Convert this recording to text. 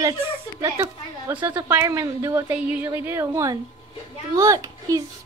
Let's let the firemen do what they usually do. One. Look, he's